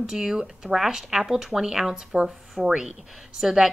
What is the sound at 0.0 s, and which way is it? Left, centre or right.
A woman's voice, centre.